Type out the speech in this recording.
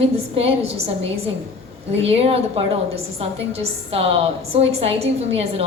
This pair is just amazing. இந்த ஏழாவது படம், this is something just so exciting for me as an.